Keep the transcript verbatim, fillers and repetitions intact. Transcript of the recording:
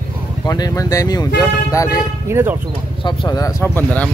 Content पनि दामी हुन्छ दाले। यहीँ झर्छु म। सब सबभन्दा राम्रो।